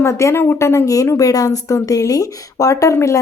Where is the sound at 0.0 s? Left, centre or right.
Left.